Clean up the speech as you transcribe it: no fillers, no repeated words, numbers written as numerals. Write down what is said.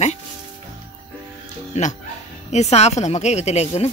ഉണ്ടോ, ഈ സാഫ് നമുക്ക് ഇതിലേക്കൊന്ന്.